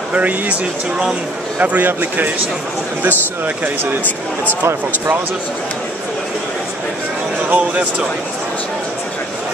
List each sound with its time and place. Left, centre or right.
0.1 s speech: right
7.4 s speech: right